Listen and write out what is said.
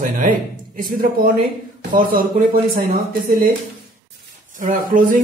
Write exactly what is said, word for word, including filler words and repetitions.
छैन है, यसभित्र पर्ने खर्चहरू कुनै पनि छैन। त्यसैले एउटा क्लोजिङ।